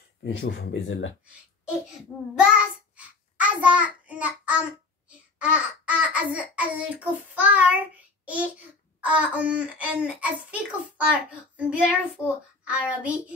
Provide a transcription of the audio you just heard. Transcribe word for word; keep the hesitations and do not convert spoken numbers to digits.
بنشوفهم بإذن الله. إيه، بس إذا أم أ- أ- أز أز الكفار، إيه، آ، أم أم أز في كفار بيعرفوا عربي.